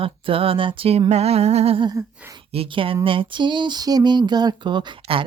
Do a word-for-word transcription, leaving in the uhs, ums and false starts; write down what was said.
떠나지만 이게 내 진심인 걸 꼭.